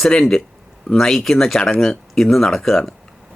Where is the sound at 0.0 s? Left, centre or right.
Centre.